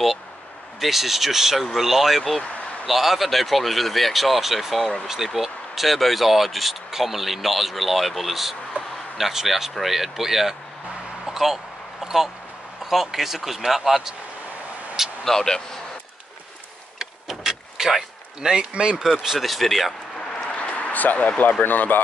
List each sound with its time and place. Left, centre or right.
0.7 s speech: centre
11.2 s a sound: centre
12.8 s speech: centre
15.2 s speech: centre
17.0 s vehicle: centre
18.7 s speech: right
19.0 s speech: centre
19.4 s speech: centre
20.5 s a sound: left
21.6 s speech: left